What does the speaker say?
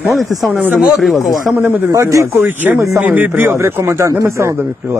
Molim te, samo nemoj da mi prilaziš. Samo nemoj da mi prilaziš. Pa Diković je mi bio bre komandant. Nemoj samo da mi prilaziš.